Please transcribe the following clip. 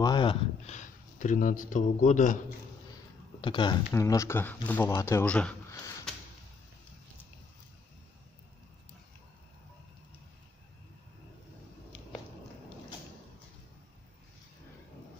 13-го года. Такая немножко дубоватая уже.